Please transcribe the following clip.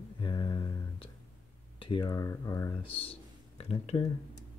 And TRRS connector.